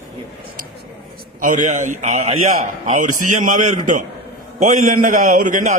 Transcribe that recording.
அவர் ஐயா, அவர் சிஎம்மாவே இருக்கட்டும், கோயில் என்ன அவருக்கு என்ன?